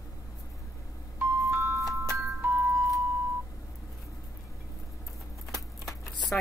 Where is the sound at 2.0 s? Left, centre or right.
Right.